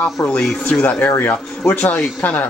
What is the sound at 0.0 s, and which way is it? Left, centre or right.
Speech, left.